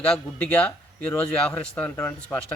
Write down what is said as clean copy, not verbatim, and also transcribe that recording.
గుడ్డిగా ఈరోజు వ్యవహరిస్తున్నటువంటి స్పష్టంగా.